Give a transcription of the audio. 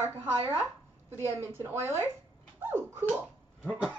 Khaira for the Edmonton Oilers. Ooh, cool.